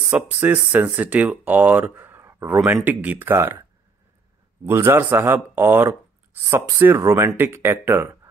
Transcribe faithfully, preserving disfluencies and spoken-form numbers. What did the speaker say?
सबसे सेंसिटिव और रोमांटिक गीतकार गुलजार साहब और सबसे रोमांटिक एक्टर।